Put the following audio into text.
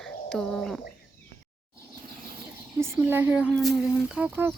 তো বিসমিল্লাহির রহমানির রহিম। খাও খাও।